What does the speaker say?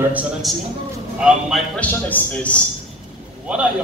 Excellency. My question is this. What are your